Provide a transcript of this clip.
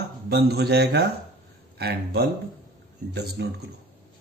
बंद हो जाएगा and bulb does not glow.